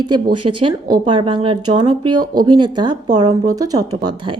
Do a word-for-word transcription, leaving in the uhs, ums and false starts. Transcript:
বসেছেন ওপার বাংলার জনপ্রিয় অভিনেতা পরমব্রত চট্টোপাধ্যায়।